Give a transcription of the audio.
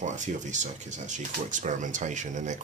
Quite a few of these circuits actually for experimentation, and they're